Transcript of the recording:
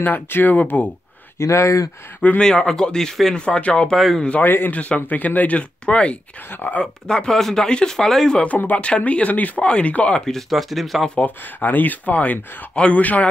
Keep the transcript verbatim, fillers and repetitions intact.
That durable. You know, with me, I, I've got these thin, fragile bones. I hit into something and they just break. Uh, that person, he just fell over from about ten metres and he's fine. He got up, he just dusted himself off and he's fine. I wish I had.